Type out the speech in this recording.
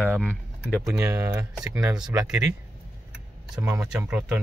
Dia punya signal sebelah kiri sama macam Proton.